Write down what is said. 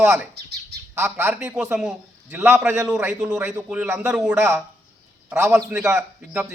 ఆ క్లారిటీ కోసము జిల్లా ప్రజలు, రైతులు, రైతు కూలీలు అందరూ కూడా రావాల్సిందిగా విజ్ఞప్తి.